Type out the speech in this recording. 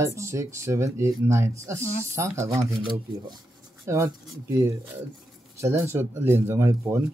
5, 6, 7, 8, 9. Sang khat vang thing lou pi ho. Pi, challenge chu len jong ahi pon.